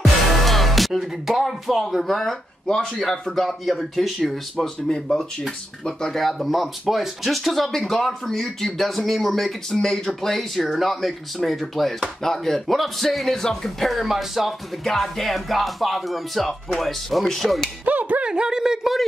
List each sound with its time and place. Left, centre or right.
0.4 s speech: centre
4.6 s speech: centre
13.8 s speech: centre
14.9 s speech: centre
17.8 s speech: right
18.2 s speech: centre